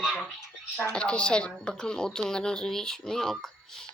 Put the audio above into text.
Arkadaşlar, bakın odunlarımız uyuş mu yok.